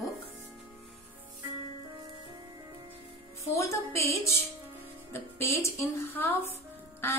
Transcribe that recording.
Fold the page in half.